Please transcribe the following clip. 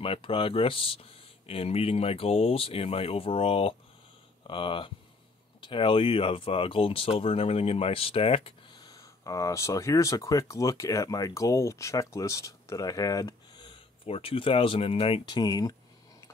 My progress in meeting my goals and my overall tally of gold and silver and everything in my stack. So here's a quick look at my goal checklist that I had for 2019.